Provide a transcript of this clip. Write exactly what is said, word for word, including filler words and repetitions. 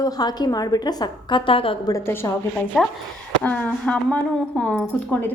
ಹಾಕಿ ಮಾಡಿಬಿಟ್ರೆ ಸಖತ್ತಾಗಿ ಆಗಿಬಿಡುತ್ತೆ ಶಾವಿಗೆ ಪಾಯಸ. ಅಮ್ಮನೂ ಕುತ್ಕೊಂಡಿದ್ರು.